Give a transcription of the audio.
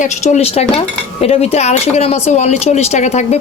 140 টাকা। এটার ভিতরে 250 গ্রাম আছে, অনলি 40 টাকা থাকবে।